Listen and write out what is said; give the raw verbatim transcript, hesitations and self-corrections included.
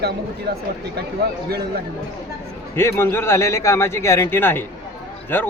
कामं होतील असं वाटतंय का किंवा वेळ लागेल? हे मंजूर झालेले कामाची गॅरंटी नाही. जर.